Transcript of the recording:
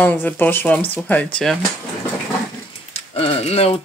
Poszłam, słuchajcie.